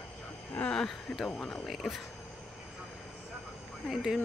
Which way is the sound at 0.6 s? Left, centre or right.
Centre.